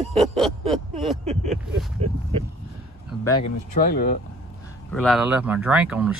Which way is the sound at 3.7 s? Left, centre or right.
Left.